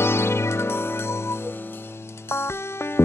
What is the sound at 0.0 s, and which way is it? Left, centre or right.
Music, left.